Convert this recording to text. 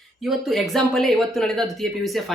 ಇವತ್ತು ಎಕ್ಸಾಂಪಲೇ ಇವತ್ತು ನಡೆದ ದ್ವಿತೀಯ PUC.